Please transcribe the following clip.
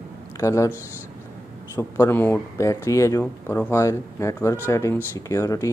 Colours, super mode, battery है जो, profile, network setting, security.